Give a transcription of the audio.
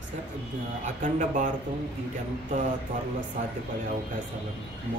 Sir, అఖండ భారతం ఇంకెంత త్వరలో సాధ్యపడే అవకాశాలు?